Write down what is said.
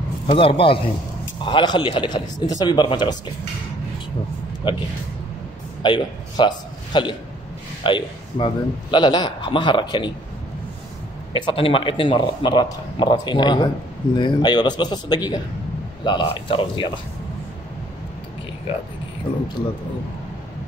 هذا أربعة الحين. هذا خليه خليه خليه، أنت سوي برمجة بس كيف. Okay، أيوه خلاص خليه، أيوه. بعدين؟ لا لا لا، ما حرك يعني. اتفتحني اثنين مرات، مرتين. واحد. أيوه. اثنين. أيوه، بس بس بس، دقيقة. لا لا، انت روح زيادة. دقيقة دقيقة. كلهم ثلاثة.